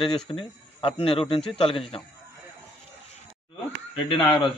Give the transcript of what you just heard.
తీసుకుని అతన్ని రూట్ నుంచి తొలగించినాం. రెడ్డి నాగరాజు.